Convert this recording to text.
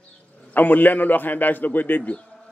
Amul lenn loo xam ne daas na ko dégg.